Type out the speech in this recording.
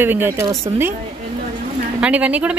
Weaving అయితే వస్తుంది. And ఇవన్నీ కూడా.